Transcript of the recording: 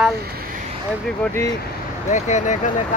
Everybody দেখেন এখানে।